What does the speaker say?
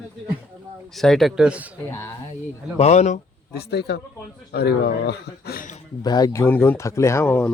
Sai tractors. भावानो, दिसतंय का? अरे वा वा, बॅग घेऊन घेऊन थकले हा भावानो.